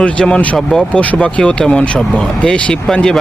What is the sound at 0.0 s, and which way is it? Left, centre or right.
Speech, left.